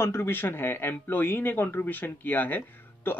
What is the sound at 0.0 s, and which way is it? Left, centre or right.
A man's voice, left.